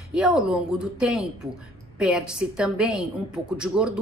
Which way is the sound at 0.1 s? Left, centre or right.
Centre.